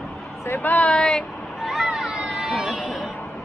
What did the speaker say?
Say bye. Bye.